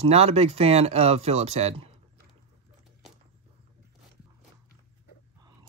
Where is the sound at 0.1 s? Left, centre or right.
Centre.